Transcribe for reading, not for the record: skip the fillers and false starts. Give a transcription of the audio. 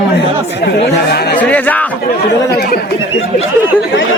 सूर्य जा।